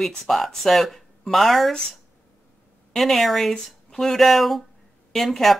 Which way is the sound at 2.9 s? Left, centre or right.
Centre.